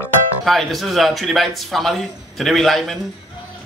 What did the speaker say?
Hi, this is 3D Bites family. Today we live in.